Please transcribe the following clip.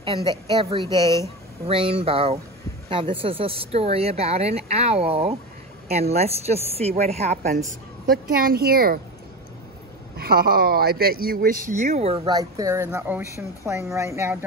And the Everyday Rainbow. Now this is a story about an owl, and let's just see what happens. Look down here. Oh, I bet you wish you were right there in the ocean playing right now,